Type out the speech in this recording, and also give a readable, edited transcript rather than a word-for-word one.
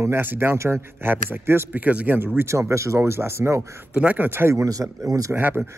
Nasty downturn that happens like this, because again, the retail investors always last to know. They're not going to tell you when it's going to happen.